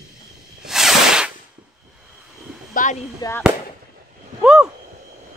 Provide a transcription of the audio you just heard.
Bodies drop. Woo!